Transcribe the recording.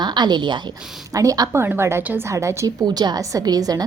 आलेली आहे आणि आपण वडाच्या झाडाची पूजा सगळीजणं.